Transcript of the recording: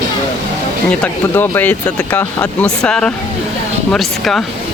Мені так подобається така атмосфера морська.